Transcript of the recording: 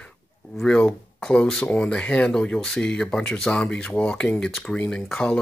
Real close on the handle, you'll see a bunch of zombies walking. It's green in color.